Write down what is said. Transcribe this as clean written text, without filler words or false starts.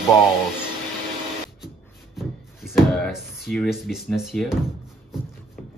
Balls. It's a serious business here.